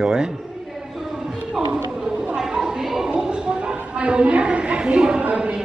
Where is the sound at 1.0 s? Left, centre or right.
Centre.